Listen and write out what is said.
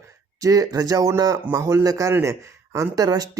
જે રજાઓના માહોલને કારણે આંતરરાષ્ટ્રીય.